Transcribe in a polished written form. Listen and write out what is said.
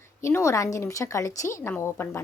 இன்னும் ஒரு 5 நிமிஷம் கழித்து நம்ம ஓப்பன் பண்ண.